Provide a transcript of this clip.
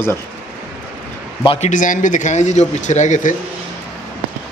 बाकी डिज़ाइन भी दिखाएं जी जो पीछे रह गए थे।